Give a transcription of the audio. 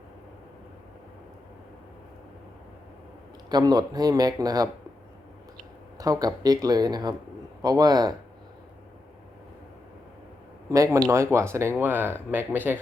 กำหนดให้ max นะครับ เท่ากับ x เลยนะครับ เพราะว่า max มันน้อยกว่าแสดงว่า max ไม่ใช่